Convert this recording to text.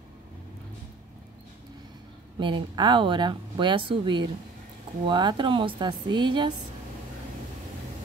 Miren, ahora voy a subir 4 mostacillas.